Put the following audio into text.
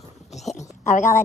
Just hit me. All right, we got that.